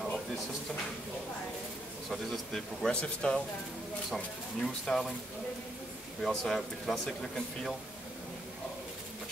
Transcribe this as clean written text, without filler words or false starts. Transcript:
Of this system. So this is the progressive style, some new styling. We also have the classic look and feel, which